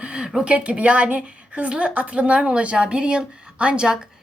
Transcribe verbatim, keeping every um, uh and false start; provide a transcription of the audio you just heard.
Roket gibi, yani hızlı atılımların olacağı bir yıl, ancak